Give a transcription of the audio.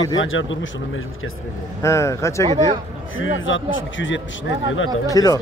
Gidiyor? Pancar durmuş, onu mecbur kestireceğiz. He, kaça gidiyor? 260 270 ne diyorlar da. Kilo.